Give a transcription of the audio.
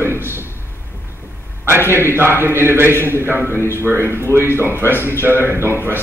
Wins. I can't be talking innovation to companies where employees don't trust each other and don't trust